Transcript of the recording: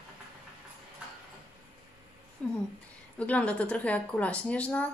Wygląda to trochę jak kula śnieżna.